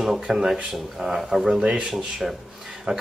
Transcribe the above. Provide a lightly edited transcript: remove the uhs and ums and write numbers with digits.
Connection, a relationship, a